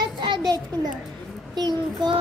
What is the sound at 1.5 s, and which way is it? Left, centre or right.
Child singing, right.